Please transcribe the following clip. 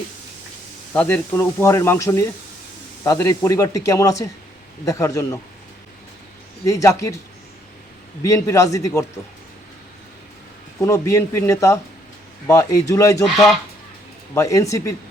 তাদের কোনো উপহারের মাংস নিয়ে তাদের এই পরিবারটি কেমন আছে দেখার জন্য। এই জাকির বিএনপির রাজনীতি করত, কোনো বিএনপির নেতা বা এই জুলাই যোদ্ধা বা এনসিপির।